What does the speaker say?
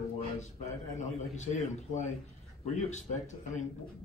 Was, but I know, like you say, he didn't play. Were you expecting? I mean,